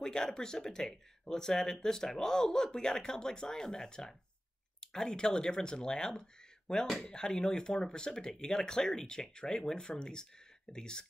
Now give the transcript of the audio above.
We got a precipitate. Let's add it this time. Oh, look, we got a complex ion that time. How do you tell the difference in lab? Well, how do you know you formed a precipitate? You got a clarity change, right? It went from these